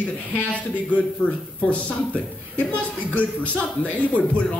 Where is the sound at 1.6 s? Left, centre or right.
Left.